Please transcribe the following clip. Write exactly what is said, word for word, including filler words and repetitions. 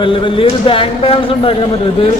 വലിയൊരു bank balance ഉണ്ടാക്കാൻ പറ്റും. ഇത്.